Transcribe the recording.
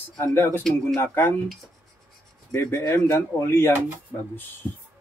Anda harus menggunakan BBM dan oli yang bagus.